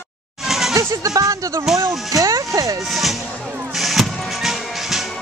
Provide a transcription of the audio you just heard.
This is the band of the Royal Gurkhas.